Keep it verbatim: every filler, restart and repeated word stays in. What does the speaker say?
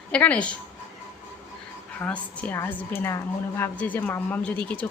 এখানে এসো। হাসছে, আসবে না, মনে ভাবছে যে মাম্মাম যদি কিছু।